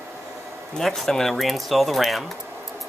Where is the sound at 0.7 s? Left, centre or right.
Centre.